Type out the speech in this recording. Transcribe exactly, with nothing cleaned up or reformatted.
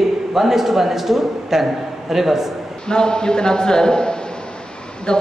one is to one is to ten reverse. Now you can observe the